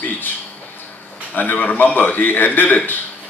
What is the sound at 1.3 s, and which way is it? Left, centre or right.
Speech, left.